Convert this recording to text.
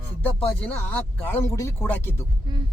ಸಿದ್ದಪ್ಪಾಜಿನ ಆ ಕಾಳಂಗುಡಿಲಿ ಕೂಡಾಕಿದ್ದು.